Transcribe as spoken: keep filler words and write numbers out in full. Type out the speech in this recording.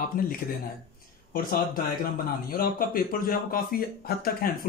आपने लिख देना है और साथ डायग्राम बनानी है और आपका पेपर जो है वो काफ़ी हद तक हैंडफुल।